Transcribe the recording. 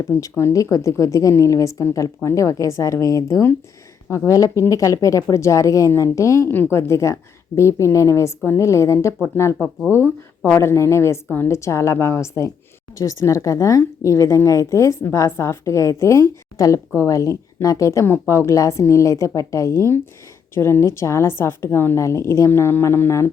ఉంచుకోండి. కొద్ది కొద్దిగా నీళ్ళు వేసుకొని కలుపుకోండి, ఒకేసారి వేయద్దు. ఒకవేళ పిండి కలిపేటప్పుడు జారీగా అయిందంటే ఇంకొద్దిగా బియ్య పిండి అయినా వేసుకోండి, లేదంటే పుట్నాల పప్పు పౌడర్నైనా వేసుకోండి, చాలా బాగా వస్తాయి. చూస్తున్నారు కదా, ఈ విధంగా అయితే బాగా సాఫ్ట్గా అయితే కలుపుకోవాలి. నాకైతే 3/4 గ్లాసు నీళ్ళు అయితే పట్టాయి. చూడండి, చాలా సాఫ్ట్గా ఉండాలి. ఇదేం మనం నాన.